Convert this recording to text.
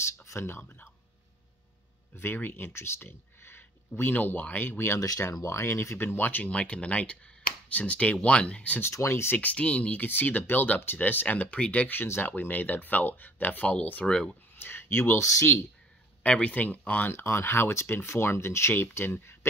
Phenomena. Very interesting. We know why. We understand why. And if you've been watching Mike in the Night since day one, since 2016, you could see the build up to this and the predictions that we made that follow through. You will see everything on how it's been formed and shaped and